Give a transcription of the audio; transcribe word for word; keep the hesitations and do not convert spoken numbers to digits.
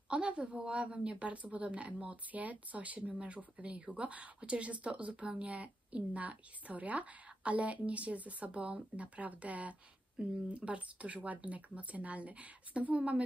Ona wywołała we mnie bardzo podobne emocje, co Siedmiu mężów Evelyn Hugo, chociaż jest to zupełnie inna historia, ale niesie ze sobą naprawdę mm, bardzo duży ładunek emocjonalny. Znowu mamy